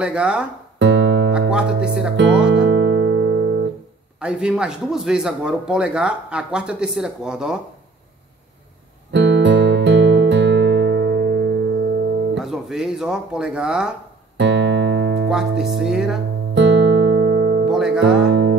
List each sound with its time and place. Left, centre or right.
0.0 s a man's voice: centre
0.7 s guitar: right
2.1 s music: right
4.2 s a man's voice: centre
9.1 s music: right
12.4 s a man's voice: centre
14.3 s music: right
15.2 s a man's voice: centre
16.5 s music: right
17.6 s music: centre
18.0 s music: right